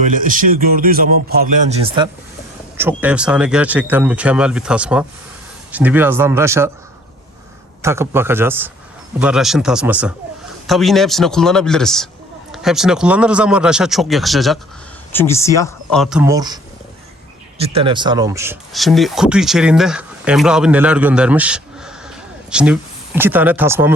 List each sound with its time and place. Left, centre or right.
0.0 s a man's voice: right
2.7 s speech: centre
7.8 s speech: centre
17.6 s speech: centre